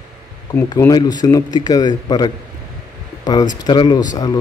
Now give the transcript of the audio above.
Como que una ilusión óptica para despistar a los